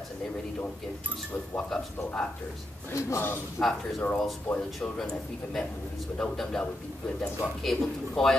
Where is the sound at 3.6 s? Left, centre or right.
Centre.